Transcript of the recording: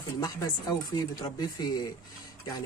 في المحبس أو في بتربيه في يعني.